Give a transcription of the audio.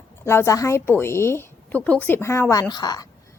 เราจะให้ปุ๋ยทุกๆ 15 วันค่ะ